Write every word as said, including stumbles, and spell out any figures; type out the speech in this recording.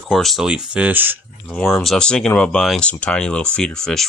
Of course, they'll eat fish and worms. I was thinking about buying some tiny little feeder fish.